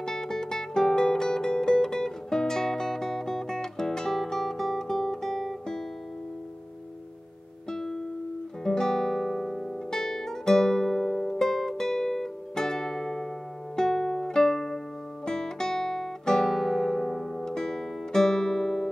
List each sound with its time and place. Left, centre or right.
0.0 s music: centre
7.7 s music: centre
15.2 s guitar: centre